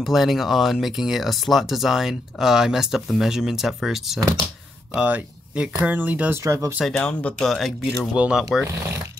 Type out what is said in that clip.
I'm planning on making it a slot design. I messed up the measurements at first, so it currently does drive upside down, but the eggbeater will not work.